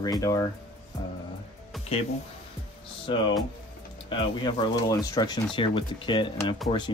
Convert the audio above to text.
Raidar cable. So we have our little instructions here with the kit, and of course, you